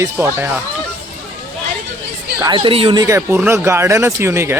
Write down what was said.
Spot आहे हा, काहीतरी युनिक आहे, पूर्ण गार्डनच युनिक आहे.